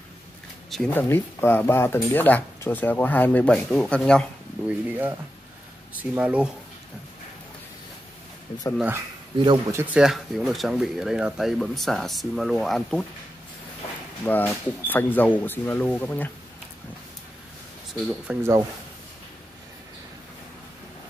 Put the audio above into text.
9 tầng lít và 3 tầng đĩa đạp cho xe có 27 tốc độ khác nhau, đùi đĩa Shimano. Đến phần ghi đông của chiếc xe thì cũng được trang bị ở đây là tay bấm xả Shimano Altus và cụm phanh dầu của Shimano các bác nhé. Sử dụng phanh dầu.